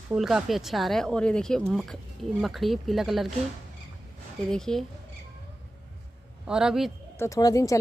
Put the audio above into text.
फूल काफ़ी अच्छा आ रहा है। और ये देखिए मखड़ी पीला कलर की, ये देखिए। और अभी तो थोड़ा दिन चले।